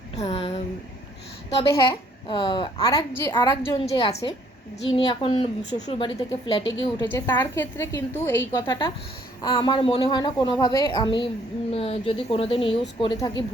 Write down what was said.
তবে হ্যাঁ, আর একজন যে আছে, যিনি এখন শ্বশুরবাড়ি থেকে ফ্ল্যাটে গিয়ে উঠেছে, তার ক্ষেত্রে কিন্তু এই কথাটা আমার মনে হয় না কোনোভাবে আমি যদি কোনো দিন ইউজ করে থাকি।